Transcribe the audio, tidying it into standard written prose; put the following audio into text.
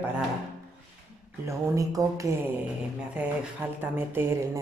Preparada. Lo único que me hace falta meter el